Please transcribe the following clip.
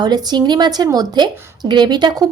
তাহলে চিংড়ি মাছের মধ্যে গ্রেভিটা খুব